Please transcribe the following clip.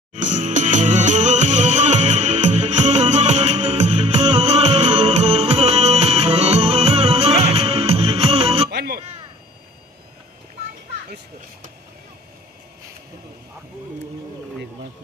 One more.